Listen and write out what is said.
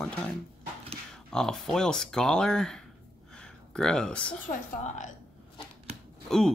One time. Oh, foil scholar? Gross. That's what I thought. Ooh.